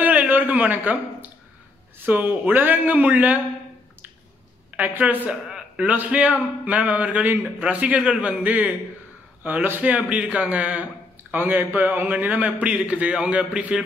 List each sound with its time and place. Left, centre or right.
0.0 s a sound: right
2.0 s a man's voice: right
4.7 s a man's voice: right
5.3 s a man's voice: centre